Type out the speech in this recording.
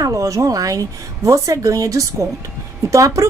Na loja online, você ganha desconto. Então aproveita.